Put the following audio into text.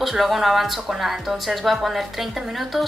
Luego no avanzo con nada. Entonces voy a poner 30 minutos.